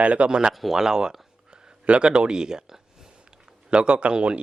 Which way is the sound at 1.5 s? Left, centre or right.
Right.